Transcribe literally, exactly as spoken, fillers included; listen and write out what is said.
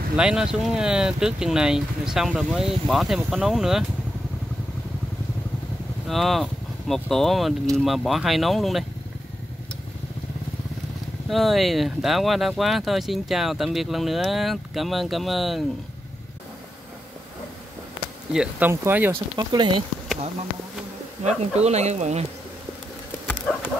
Lấy nó xuống trước chừng này rồi xong rồi mới bỏ thêm một cái nón nữa. Đó, một tổ mà, mà bỏ hai nón luôn đây. Thôi, đã quá đã quá. Thôi xin chào tạm biệt lần nữa. Cảm ơn cảm ơn. Dạ, tông khóa vô sắp móc lên hả? Móc con chúa lên các bạn này.